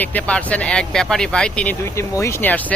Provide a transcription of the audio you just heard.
দেখতে পারছেন এক ব্যাপারী ভাই, তিনি দুইটি মহিষ নিয়ে আসছে।